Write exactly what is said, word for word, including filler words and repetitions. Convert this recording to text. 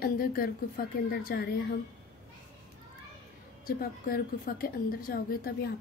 अंदर गर्भ गुफा के अंदर जा रहे हैं हम। जब आप गर्भ गुफा के अंदर जाओगे तब यहाँ।